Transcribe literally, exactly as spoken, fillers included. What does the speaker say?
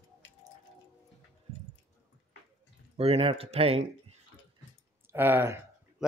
We're gonna have to paint. Uh,